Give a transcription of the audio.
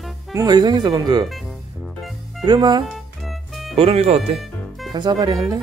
뭔가 이상했어 방금. 보름아, 보름 이거 어때? 한 사발이 할래?